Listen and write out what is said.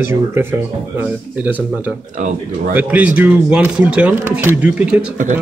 As you prefer, it doesn't matter. I'll do right. But please do one full turn if you do pick it. Okay.